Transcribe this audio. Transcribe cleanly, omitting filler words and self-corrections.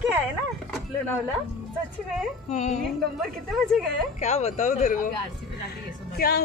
क्या है ना लोनावला? सच में एक नंबर। कितने बजे गए? क्या बताऊँ तेरे को, क्या।